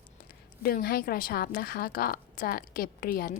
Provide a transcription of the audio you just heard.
ดึงให้กระชับนะคะ ก็จะเก็บเหรียญ